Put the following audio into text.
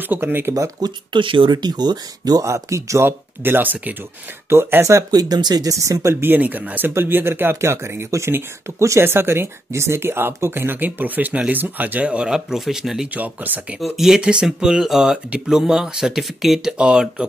को करने के बाद कुछ तो श्योरिटी हो जो आपकी जॉब दिला सके जो। तो ऐसा आपको एकदम से जैसे सिंपल बीए नहीं करना है, सिंपल बीए करके आप क्या करेंगे, कुछ नहीं। तो कुछ ऐसा करें जिससे कि आपको कहीं ना कहीं प्रोफेशनलिज्म आ जाए और आप प्रोफेशनली जॉब कर सकें। तो ये थे simple diploma, certificate और।